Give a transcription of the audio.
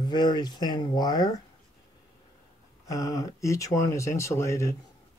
Very thin wire. Each one is insulated.